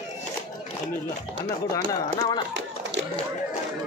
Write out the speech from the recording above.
அண்ணா கூட அண்ணா அண்ணா வேணாம்.